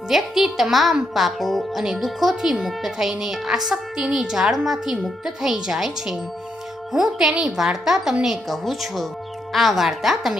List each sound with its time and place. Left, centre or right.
0.1 s a woman's voice: centre
2.4 s a woman's voice: centre
8.4 s a woman's voice: centre